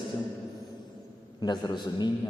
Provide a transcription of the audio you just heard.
Незрозуміння.